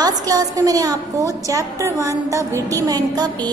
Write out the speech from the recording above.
last class में मैंने आपको chapter 1 the witty man का